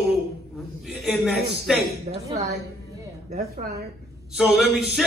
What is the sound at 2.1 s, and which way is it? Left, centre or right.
Speech, right.